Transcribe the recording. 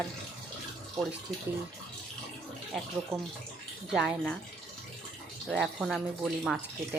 পরিস্থিতি একরকম যায় না। তো এখন আমি বলি মাছ খেতে।